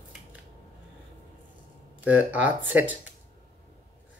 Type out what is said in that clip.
AZ.